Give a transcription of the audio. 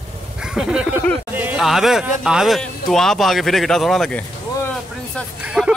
आखदे, आखदे, तू आप आके फिर किड्डा सोह्ना लग्गे। वो प्रिंसेस।